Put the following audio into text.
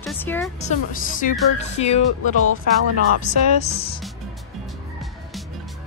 Here. Some super cute little Phalaenopsis.